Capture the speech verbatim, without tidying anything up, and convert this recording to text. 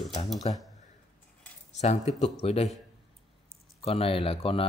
Triệu tám trăm k. Sang tiếp tục với đây. Con này là con.